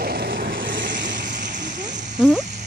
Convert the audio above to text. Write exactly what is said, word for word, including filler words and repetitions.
Mm-hmm.